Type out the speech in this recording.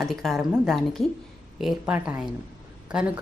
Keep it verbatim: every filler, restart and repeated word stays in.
అధికారము దానికి ఏర్పాటాయెను. కనుక.